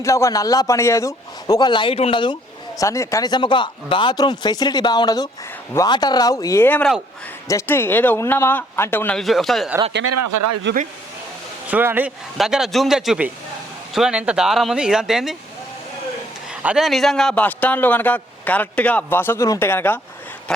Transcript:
ఇంట్లో ఒక నల్లా పని చేయదు, ఒక లైట్ ఉండదు, కనీసం ఒక బాత్రూమ్ ఫెసిలిటీ బాగుండదు, వాటర్ రావు, ఏం రావు. జస్ట్ ఏదో ఉన్నామా అంటే ఉన్నాం. ఒకసారి రా కెమెరామెన్, ఒకసారి రా, ఇటు చూపి చూడండి, దగ్గర జూమ్ చేసి చూపి చూడండి ఎంత దారం ఉంది. ఇదంతా ఏంది? అదే నిజంగా బస్ స్టాండ్లో కనుక కరెక్ట్గా వసతులు ఉంటే కనుక.